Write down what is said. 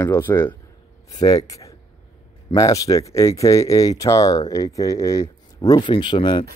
I'll say it. Thick. Mastic, aka tar, aka roofing cement.